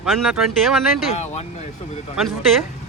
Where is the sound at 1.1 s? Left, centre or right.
Left.